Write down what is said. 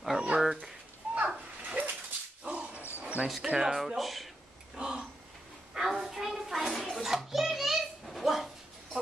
Artwork. Nice couch. I was trying to find it. Here it is. What?